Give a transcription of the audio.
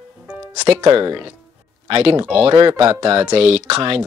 Stickers. I didn't order, but they kindly